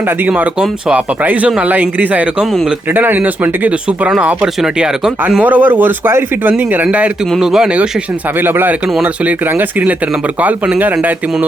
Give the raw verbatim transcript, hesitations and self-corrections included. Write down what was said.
அதிகமாக இருக்கும். ஸோ அப்போ ப்ரைஸும் நல்லா இன்க்ரீஸ் ஆயிருக்கும். உங்களுக்கு ரிட்டர்ன் ஆன் இன்வெஸ்ட்மெண்ட்டுக்கு இது சூப்பரான ஆப்பர்ச்சுனிட்டியா இருக்கும். அண்ட் மோரோவர் ஒரு ஸ்கொயர் ஃபீட் வந்து இங்க ரெண்டாயிரத்தி முந்நூறுவா நெகோசியேஷன்ஸ் அவைலபிளா இருக்குன்னு ஓனர் சொல்லியிருக்காங்க. ஸ்கிரீன்ல தெரிய நம்பர் கால் பண்ணுங்க. ரெண்டாயிரத்தி முந்நூறு.